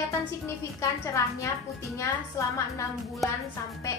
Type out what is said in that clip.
Kelihatan signifikan cerahnya, putihnya selama 6 bulan sampai